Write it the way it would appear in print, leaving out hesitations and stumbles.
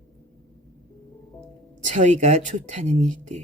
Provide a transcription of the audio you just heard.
저희가 좋다는 일들.